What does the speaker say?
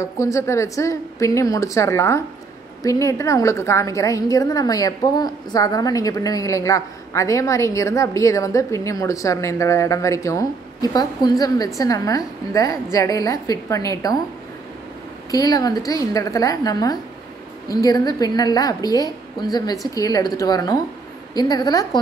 குஞ்சத்தை வச்சு பின்னி முடிச்சிடலாம். பின்னிட்டு நான் உங்களுக்கு காமிக்கிறேன். இங்கேருந்து நம்ம எப்போவும் சாதாரணமாக நீங்கள் பின்னுவீங்க இல்லைங்களா, அதே மாதிரி இங்கேருந்து அப்படியே இதை வந்து பின்னி முடிச்சிடணும் இந்த இடம் வரைக்கும். இப்போ குஞ்சம் வச்சு நம்ம இந்த ஜடையில் ஃபிட் பண்ணிட்டோம். கீழே வந்துட்டு இந்த இடத்துல நம்ம இங்கேருந்து பின்னல்ல அப்படியே குஞ்சம் வச்சு கீழே எடுத்துகிட்டு வரணும். இந்த இடத்துல.